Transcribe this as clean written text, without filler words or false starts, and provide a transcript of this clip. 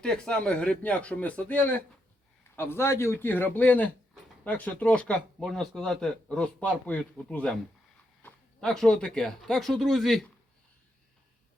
Тих самих грибнях, що ми садили, а взаді оті граблини, так що трошки, можна сказати, розпарпують оту землю. Так що отаке. Так що, друзі,